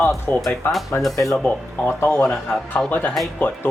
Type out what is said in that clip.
โทรไปปั๊บมันจะเป็นระบบ auto นะครับเขาก็จะให้กด